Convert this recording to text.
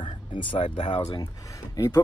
inside the housing. And you put